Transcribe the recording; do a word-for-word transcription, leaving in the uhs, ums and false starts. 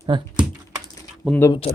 Heh. Bunu da bu tarafa.